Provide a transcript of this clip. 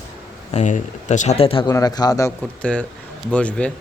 তো সাথে থাকুন, ওরা খাওয়া দাওয়া করতে বসবে।